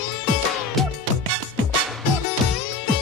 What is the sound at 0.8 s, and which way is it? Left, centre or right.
Music, centre.